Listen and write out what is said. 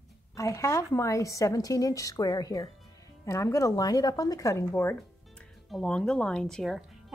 I have my 17-inch square here, and I'm going to line it up on the cutting board along the lines here.